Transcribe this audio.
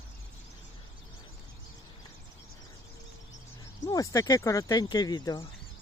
Ну, ось таке коротеньке відео.